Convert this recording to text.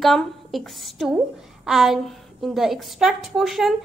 Become X2, and in the extract portion.